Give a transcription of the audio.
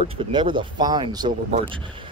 But never the fine silver birch.